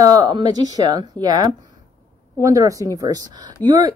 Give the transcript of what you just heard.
Magician, yeah. Wondrous Universe. Your